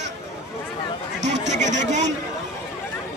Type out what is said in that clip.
দূর থেকে দেখুন।